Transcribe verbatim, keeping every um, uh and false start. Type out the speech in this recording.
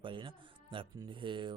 পারি না। আপনি।